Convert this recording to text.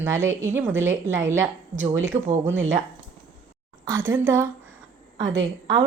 എന്നാലേ ഇനി മുതലേ ലൈല ജോലിക്ക് പോകുന്നില്ല. അതെന്താ? അതെ, അവൾ.